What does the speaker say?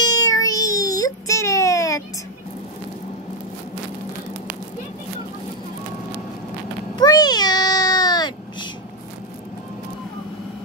Berry, you did it! Branch!